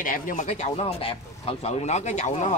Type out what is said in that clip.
Đẹp nhưng mà cái chậu nó không đẹp. Thật sự mà nói cái chậu nó.